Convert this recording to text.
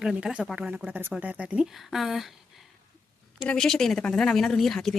ಬೇಕಲ್ಲ, ಸೊ ಪಾಟ್ಗಳನ್ನು ಕೂಡ ತರಿಸ್ಕೊಳ್ತಾ ಇರ್ತಾ ಇರ್ತೀನಿ. ಇದರ ವಿಶೇಷತೆ ಏನಪ್ಪ ಅಂತಂದ್ರೆ, ನಾವೇನಾದರೂ ನೀರು ಹಾಕಿದ್ವಿ.